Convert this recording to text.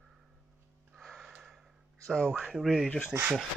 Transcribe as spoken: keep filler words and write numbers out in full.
So you really just need to